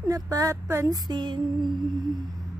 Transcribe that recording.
Napapansin.